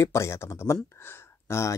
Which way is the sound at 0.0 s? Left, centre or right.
Left.